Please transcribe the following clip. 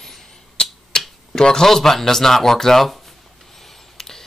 Door close button does not work though.